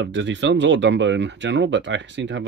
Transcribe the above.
Disney films or Dumbo in general, but I seem to have